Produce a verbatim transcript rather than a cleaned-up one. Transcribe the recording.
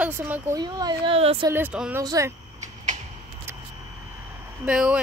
Se me cogió la idea de hacer esto, no sé. Pero bueno.